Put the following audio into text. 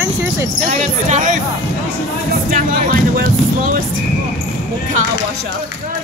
Seriously, it's I got stuck behind the world's slowest car washer.